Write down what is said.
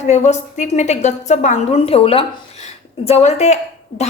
व्यवस्थित मी ते गच्च बांधून ठेवलं. जवळ ते.